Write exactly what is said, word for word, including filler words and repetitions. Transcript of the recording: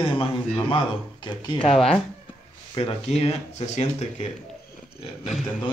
Tiene más inflamado que aquí. Cabal. Pero aquí eh, se siente que eh, el tendón.